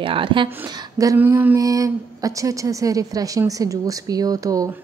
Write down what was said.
तैयार है। गर्मियों में अच्छे अच्छे से रिफ़्रेशिंग से जूस पियो तो।